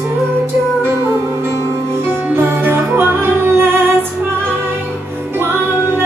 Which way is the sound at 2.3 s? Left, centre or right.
Right.